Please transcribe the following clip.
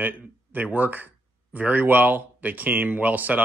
They work very well. They came well set up.